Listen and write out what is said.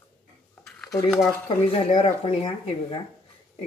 थोडी वाफ कमी झाल्यावर आपण ह्या, हे बघा.